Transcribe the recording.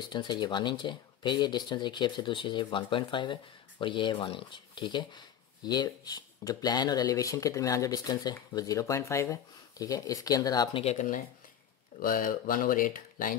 Distance है ये 1 inch है, फिर ये डिस्टेंस एक शेप से दूसरी शेप 1.5 है और ये है 1 इंच, ठीक है। ये जो प्लान और एलिवेशन के दरमियान जो डिस्टेंस है वो 0.5 है, ठीक है। इसके अंदर आपने क्या करना है, 1/8 लाइन।